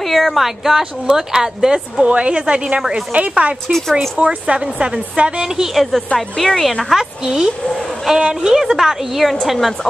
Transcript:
Here, my gosh, look at this boy. His ID number is A5234777. He is a Siberian Husky, and he is about a year and 10 months